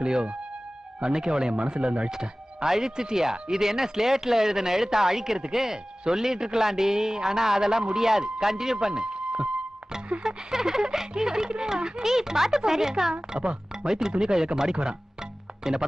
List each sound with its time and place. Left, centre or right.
0.0 s a man's voice: right
2.0 s a man's voice: centre
8.8 s speech: right
10.2 s speech: centre
13.3 s speech: right
13.8 s a man's voice: centre